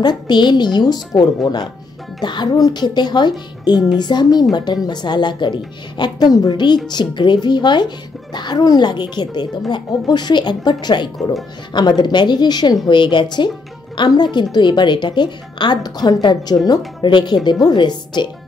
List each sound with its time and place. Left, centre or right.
0.0 s speech: left
12.8 s speech: left
13.9 s speech: left